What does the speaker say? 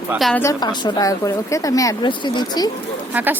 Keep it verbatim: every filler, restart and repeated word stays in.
চার হাজার পাঁচশো টাকা করে। ওকে, তো আমি অ্যাড্রেসটি দিচ্ছি, আকাশ।